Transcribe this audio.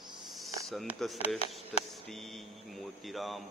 Sant Shreshtha Shri Motiram.